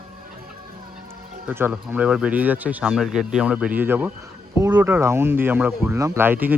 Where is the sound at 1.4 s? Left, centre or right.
Centre.